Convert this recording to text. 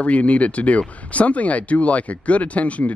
You need it to do. Something I do like, a good attention to